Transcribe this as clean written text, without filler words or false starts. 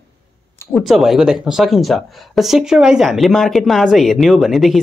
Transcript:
उच्च भएको देख्न सकिन्छ। र सेक्टर वाइज हामीले मार्केटमा आज हेर्ने हो भनेदेखि।